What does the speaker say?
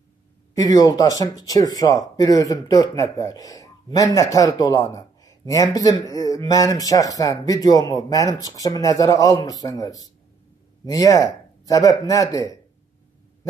Bir yoldaşım, iki uşaq, bir özüm, 4 nəfər. Mən nətər dolanım? Niyə mənim şəxsən videomu, mənim çıxışımı nəzərə almırsınız? Niyə? Səbəb nədir?